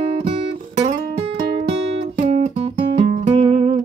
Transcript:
(no speech)